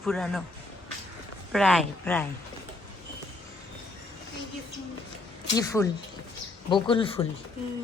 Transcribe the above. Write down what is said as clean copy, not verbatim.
পুরানো প্রায় প্রায়। কি ফুল? বকুল ফুল।